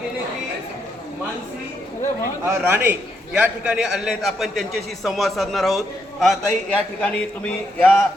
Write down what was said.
अभिनेत्री मानसी राणे या ठिकाणी आले आहेत. आपण त्यांच्याशी संवाद साधणार आहोत. ताई, या ठिकाणी तुम्ही या.